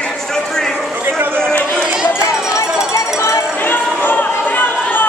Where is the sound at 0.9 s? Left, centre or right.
Right.